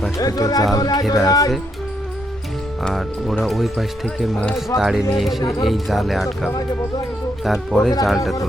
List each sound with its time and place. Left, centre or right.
0.2 s speech: left
3.5 s speech: centre
5.4 s speech: left
5.6 s speech: centre